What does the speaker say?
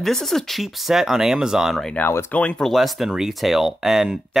This is a cheap set on Amazon right now. It's going for less than retail, and